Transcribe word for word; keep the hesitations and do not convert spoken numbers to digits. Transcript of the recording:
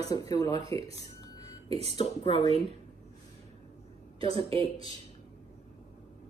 Doesn't feel like it's, it's stopped growing, doesn't itch.